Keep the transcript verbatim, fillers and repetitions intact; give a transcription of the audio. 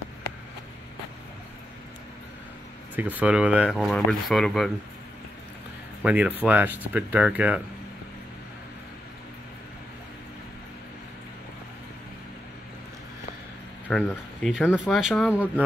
Take a photo of that. Hold on, where's the photo button? Might need a flash. It's a bit dark out. Turn the. Can you turn the flash on? Well, no.